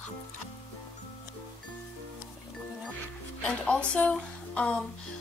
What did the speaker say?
And also,